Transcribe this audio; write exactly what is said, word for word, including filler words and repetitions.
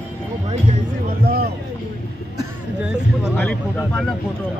ભાઈ, જય શ્રી વલ્લભ, જય શ્રી વલ્લભ. ખાલી ફોટો પાડ, ફોટો.